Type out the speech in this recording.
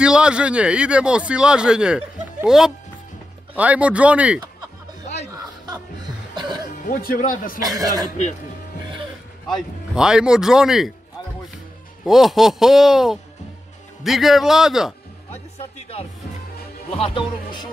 Silaženje, idemo silaženje. Op! Ajmo Johnny! Ajde. On će vrat da slomi, dragi prijatelji. Ajde. Ajmo Johnny! Ajde, moj. Ohoho! Diga je Vlada! Ajde sad ti, Darko. Vlada ono.